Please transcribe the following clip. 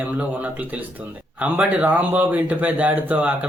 ఉన్నట్లు తెలుస్తుంది. అంబటి రాంబాబు ఇంటిపై దాడితో అక్కడ